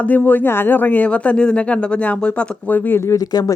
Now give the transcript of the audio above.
ആദ്യം പോയി ഞാൻ ഇറങ്ങിയപ്പോൾ തന്നെ ഇതിനെ കണ്ടപ്പോൾ ഞാൻ പോയി പതുക്കെ പോയി വീഡിയോ പിടിക്കാൻ പോയി.